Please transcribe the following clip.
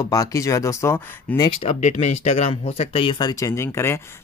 बाकी जो है दोस्तों नेक्स्ट अपडेट में इंस्टाग्राम हो सकता है ये सारी चेंजिंग करे।